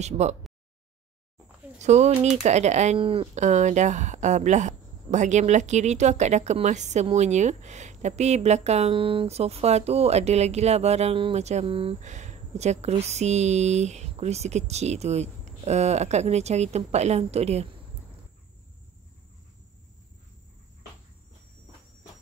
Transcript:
Box. So ni keadaan dah bahagian belah kiri tu akak dah kemas semuanya. Tapi belakang sofa tu ada lagi lah barang macam kerusi kecil tu. Akak kena cari tempat lah untuk dia.